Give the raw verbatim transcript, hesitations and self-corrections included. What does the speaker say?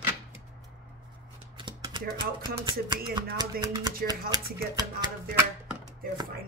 Their outcome to be, and now they need your help to get them out of their, their financial.